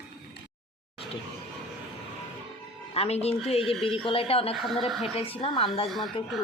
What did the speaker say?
আমি কিন্তু এই যে বিড়ি কলাইটা অনেকক্ষণ ধরে ফেটেছিলাম, আন্দাজ মতো একটু।